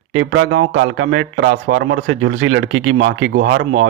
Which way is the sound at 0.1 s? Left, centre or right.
Right.